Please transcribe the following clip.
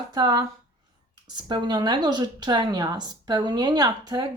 Karta spełnionego życzenia, spełnienia tego,